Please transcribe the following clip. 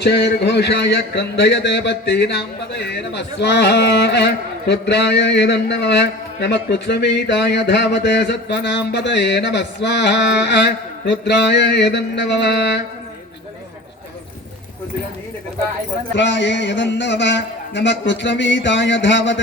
ఘోషాయ క్రందయతే పత్తీనాం పదయే నమః స్వాహా. రుద్రాయ యదన్నమః నమః కృత్స్నవీతాయ ధావతే సత్వనాం పదయే నమః స్వాహా. రుద్రాయ యదన్నమః. రుద్రాయ యదన్నమః నమః కృత్స్నవీతాయ ధావతే.